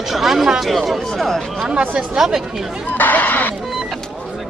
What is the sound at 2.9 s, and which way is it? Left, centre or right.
Speech, left.